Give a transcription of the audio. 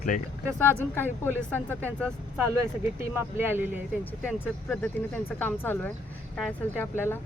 तसं अजून काही पोलिसांचं त्यांचं चालू आहे, सगळी टीम आपली आलेली आहे, त्यांची त्यांच्या पद्धतीने त्यांचं काम चालू आहे. काय असेल ते आपल्याला.